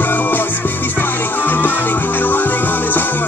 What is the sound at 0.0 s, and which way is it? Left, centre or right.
Music, left.